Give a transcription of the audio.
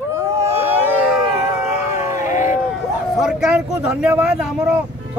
ସରକାରକୁ ଧନ୍ୟବାଦ। ଆମର।